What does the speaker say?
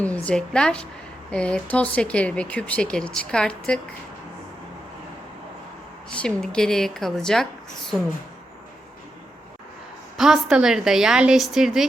Yiyecekler. Toz şekeri ve küp şekeri çıkarttık. Şimdi geriye kalacak sunum. Pastaları da yerleştirdik.